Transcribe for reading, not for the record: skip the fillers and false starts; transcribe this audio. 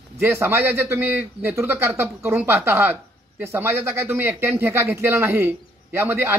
जे समाजाचे तुम्ही नेतृत्व करता करून पाहता आहात, ते समाजाचा काय तुम्ही एकट्याने ठेका घेतलेला नाही. यामध्ये.